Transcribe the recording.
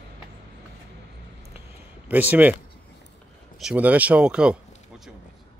Besime, ćemo da rešavamo krov. Hoćemo.